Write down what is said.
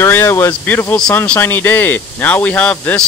Area was beautiful sunshiny day. Now we have this